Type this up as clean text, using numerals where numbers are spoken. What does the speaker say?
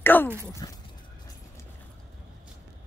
Go!